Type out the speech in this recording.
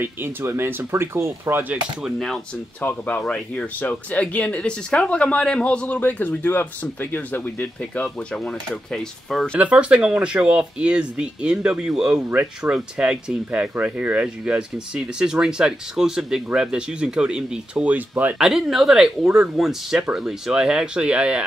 Into it, man. Some pretty cool projects to announce and talk about right here. So again, this is kind of like a My Damn Hauls a little bit because we do have some figures that we did pick up, which I want to showcase first. And the first thing I want to show off is the NWO Retro Tag Team Pack right here. As you guys can see, this is ringside exclusive. Did grab this using code MDTOYS, but I didn't know that I ordered one separately. So I